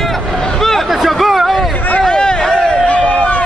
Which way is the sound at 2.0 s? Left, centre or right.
Centre.